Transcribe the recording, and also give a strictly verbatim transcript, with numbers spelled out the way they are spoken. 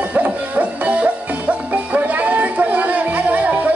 Goyange, goyange, ayo ayo.